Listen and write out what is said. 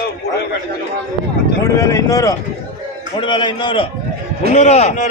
3200, 3200, 300.